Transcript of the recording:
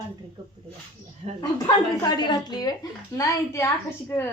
पांढरे कपडे घातले. पांढरी साडी घातली व्हय? नाही, ते आकाशी.